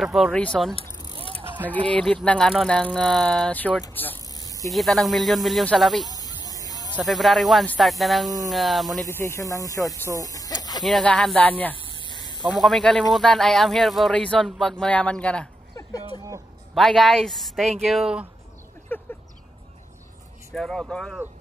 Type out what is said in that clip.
For reason. Nag-i-edit ng shorts. Kikita ng milyon-milyon salapi. Sa February 1, start na ng monetization ng shorts. So, hinagahandaan niya. Huwag mo kaming kalimutan, I am here for reason pag mayaman ka na. Bye guys! Thank you! Shout out all.